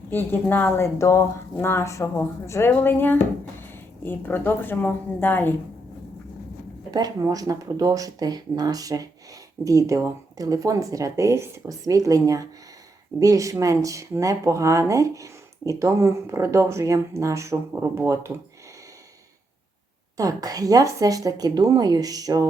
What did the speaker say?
Під'єднали до нашого живлення і продовжимо далі. Тепер можна продовжити наше відео. Телефон зарядився, освітлення більш-менш непогане, і тому продовжуємо нашу роботу. Так, я все ж таки думаю, що